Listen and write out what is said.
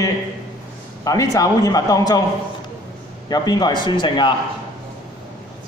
嗱，呢紮污染物當中有邊個係酸性啊？